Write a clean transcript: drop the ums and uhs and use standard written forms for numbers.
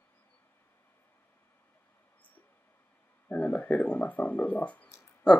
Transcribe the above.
And I hate it when my phone goes off.